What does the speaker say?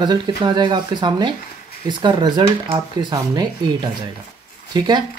Result कितना आ जाएगा आपके सामने, इसका रिजल्ट आपके सामने 8 आ जाएगा, ठीक है।